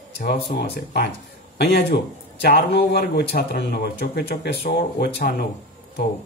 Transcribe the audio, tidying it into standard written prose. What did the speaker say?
જવાબ શું આવશે? 5. અહીંયા જુઓ, 4નો વર્ગ ઓછા 3નો વર્ગ, ચોકે ચોકે 16 ઓછા 9, તો.